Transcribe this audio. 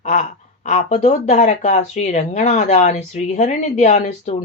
ఆపదోద్ధారక శ్రీ రంగనాథ అని శ్రీహరిని ధ్యానిస్తూ.